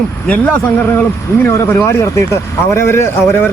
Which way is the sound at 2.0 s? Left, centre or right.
Left.